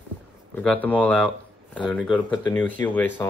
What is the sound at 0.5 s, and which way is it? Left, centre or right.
Speech, centre.